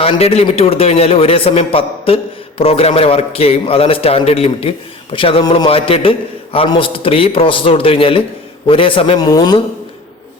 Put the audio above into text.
Standard limit കൊടുത്തു കഴിഞ്ഞാൽ ഒരേ സമയം 10 പ്രോഗ്രാം വരെ വർക്ക് ചെയ്യും. അതാണ് സ്റ്റാൻഡേർഡ് ലിമിറ്റ്. പക്ഷേ അത് നമ്മൾ മാറ്റിയിട്ട് ആൾമോസ്റ്റ് 3 പ്രോസസ്സ് കൊടുത്തു കഴിഞ്ഞാൽ ഒരേ സമയം 3.